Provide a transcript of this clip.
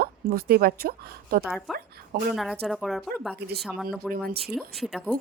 বুঝতেই পারছো। তো তারপর ওগুলো নাড়াচাড়া করার পর বাকি যে সামান্য পরিমাণ ছিল সেটাকেও।